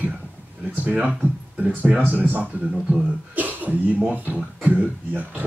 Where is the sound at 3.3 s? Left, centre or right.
Right.